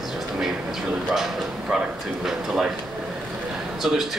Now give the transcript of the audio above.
It's just amazing. It's really brought the product to life. So there's two.